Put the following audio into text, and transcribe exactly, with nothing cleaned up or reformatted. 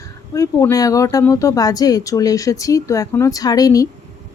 ওই পৌনে এগারোটার মতো বাজে চলে এসেছি, তো এখনও ছাড়েনি।